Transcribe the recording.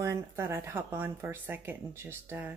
Thought I'd hop on for a second and just